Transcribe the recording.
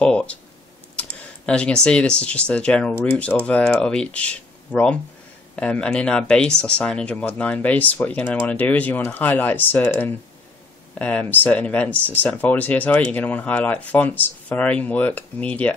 Now, as you can see, this is just the general route of each ROM. And in our base, our CyanogenMod 9 base, what you're going to want to do is you want to highlight certain events, certain folders here, sorry. You're going to want to highlight fonts, framework, media,